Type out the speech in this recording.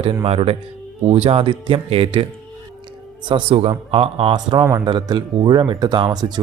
ആചാര്യന്മാരുടെ പൂജാതിഥ്യം ഏറ്റ് സസുഖം ആ ആശ്രമമണ്ഡലത്തിൽ ഊഴമിട്ട് താമസിച്ചു.